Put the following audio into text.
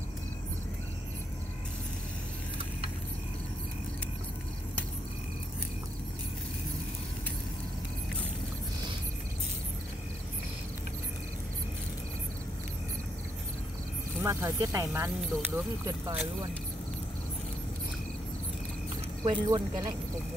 Đúng là thời tiết này mà ăn đồ nướng thì tuyệt vời luôn. Quên luôn cái lạnh của mùa.